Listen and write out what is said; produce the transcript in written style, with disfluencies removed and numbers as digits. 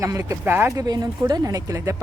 நம்மளுக்கு பேக் வேணும்னு கூட நினைக்கல. இதை.